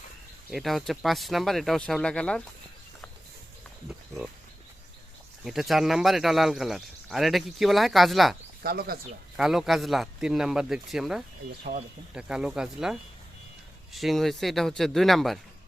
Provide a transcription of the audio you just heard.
এটা হচ্ছে 5 নাম্বার, এটাও শ্যাওলা কালার। এটা 4 নাম্বার, এটা লাল কালার। আর এটা কি কি বলা হয়? কাজলা, কালো কাজলা। কালো কাজলা 3 নাম্বার দেখছি আমরা। এই যে খাওয়া দেখেন। এটা কালো কাজলা, শিং হয়েছে। এটা হচ্ছে 2 নাম্বার।